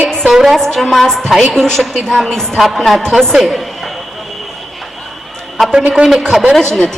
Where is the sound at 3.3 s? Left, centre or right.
Centre.